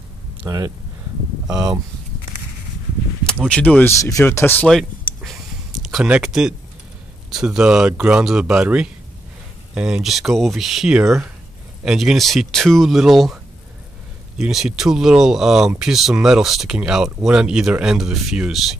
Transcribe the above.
Alright. What you do is, if you have a Teslite, connect it to the ground of the battery, and just go over here, and you're gonna see two little pieces of metal sticking out, one on either end of the fuse.